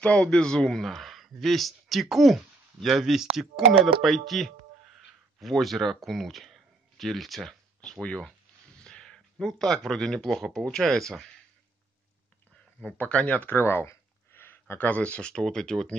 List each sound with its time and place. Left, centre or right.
0.0 s speech: centre
8.7 s speech: centre
13.1 s speech: left
13.6 s speech: left
14.3 s a sound: left
14.8 s speech: left
15.3 s speech: centre